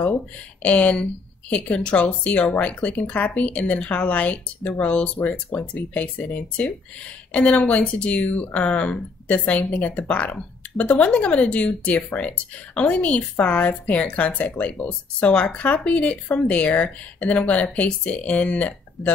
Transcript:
And hit Control C or right click and copy, and then highlight the rows where it's going to be pasted into. And then I'm going to do the same thing at the bottom. But the one thing I'm going to do different, I only need 5 parent contact labels. So I copied it from there, and then I'm going to paste it in